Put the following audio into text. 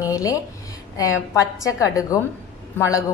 പച്ചക്കടുകും മുളകും.